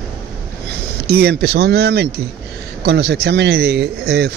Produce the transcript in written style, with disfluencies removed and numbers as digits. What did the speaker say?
Y empezó nuevamente con los exámenes de